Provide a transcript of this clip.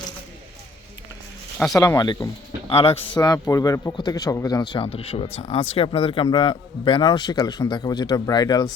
আসসালামু আলাইকুম। আল-আকসা পরিবারের পক্ষ থেকে সকলকে জানাচ্ছি আন্তরিক শুভেচ্ছা। আজকে আপনাদেরকে আমরা বেনারসি কালেকশন দেখাবো, যেটা ব্রাইডাল।